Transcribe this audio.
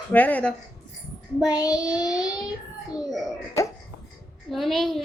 വേറെ ഏതാ? Mama.